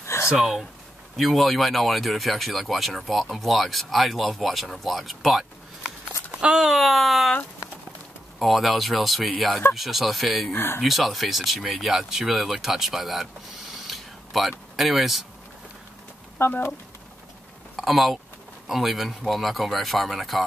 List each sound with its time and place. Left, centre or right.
0.0 s a sound: left
0.3 s speech: centre
8.4 s speech: centre
10.5 s speech: left
10.8 s speech: centre
13.8 s a sound: centre
14.8 s speech: centre
16.3 s speech: left
17.7 s speech: centre